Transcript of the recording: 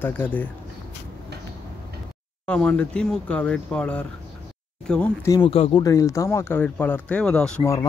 தக்கது. ஆண்டு திமுக வேட்பாளர் திமுக கூட்டணியில் தமாக வேட்பாளர் தேவதாஸ் சுமார்.